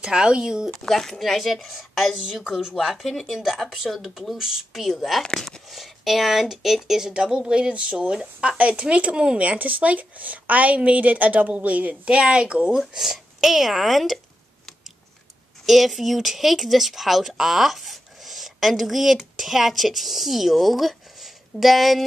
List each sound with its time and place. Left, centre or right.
0.0 s speech: centre
0.7 s speech: centre
5.7 s speech: centre; by 12.7 s right
12.7 s speech: centre
15.6 s speech: centre